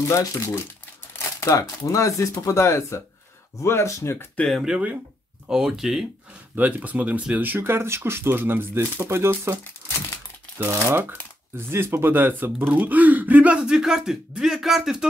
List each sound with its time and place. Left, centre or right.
0.1 s speech: left
4.5 s speech: centre
6.5 s speech: right
10.6 s speech: right; by 15.0 s centre